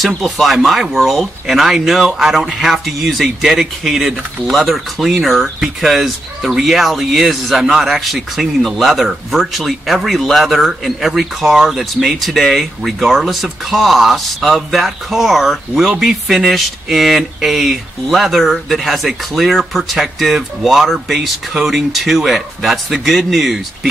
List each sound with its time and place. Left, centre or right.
0.0 s speech: centre